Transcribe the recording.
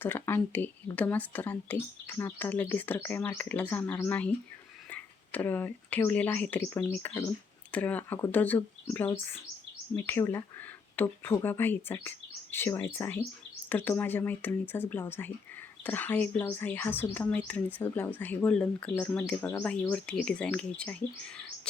तर आणते, एकदमच तर आणते, पण आता लगेच तर काही मार्केटला जाणार नाही. तर ठेवलेला आहे तरी पण मी काढून. तर अगोदर जो ब्लाऊज मी ठेवला तो फुगा बाहीचा शिवायचा आहे, तर तो माझ्या मैत्रिणीचाच ब्लाऊज आहे. तर हा एक ब्लाऊज आहे, हा सुद्धा मैत्रिणीचाच ब्लाऊज आहे. गोल्डन कलरमध्ये बघा, बाहीवरती डिझाईन घ्यायची आहे.